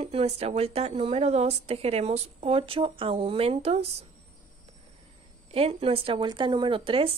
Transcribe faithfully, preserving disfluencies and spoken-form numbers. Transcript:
En nuestra vuelta número dos tejeremos ocho aumentos. En nuestra vuelta número tres.